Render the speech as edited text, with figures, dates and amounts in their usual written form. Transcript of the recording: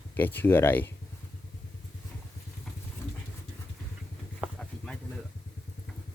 แกชื่ออะไร อาทิตย์ไม่จะเลิก